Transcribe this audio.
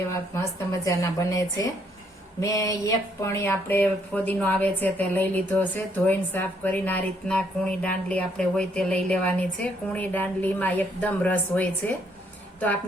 એવા મસ્ત મજાના બને છે. મેં એક પણી આપણે ફોદીનો આવે છે તે લઈ લીધો છે. ધોઈને સાફ કરીને આ રીતના કૂણી દાંડલી આપણે હોય તે લઈ લેવાની છે. કૂણી દાંડલીમાં એકદમ રસ હોય છે, તો આપણે.